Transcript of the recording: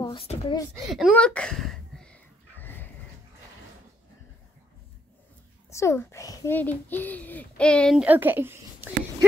Wall stickers. And look, so pretty. And okay.